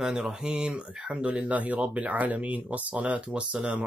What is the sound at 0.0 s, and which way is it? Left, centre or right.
Speech, right.